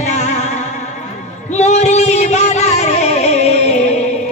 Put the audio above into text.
मुरली वाला रे।